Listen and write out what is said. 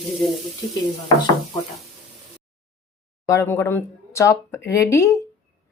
ভেজে নেব ঠিক এইভাবে সব কটা। গরম গরম চপ রেডি।